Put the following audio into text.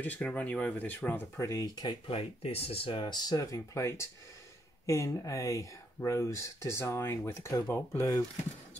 I'm just going to run you over this rather pretty cake plate. This is a serving plate in a rose design with a cobalt blue. It's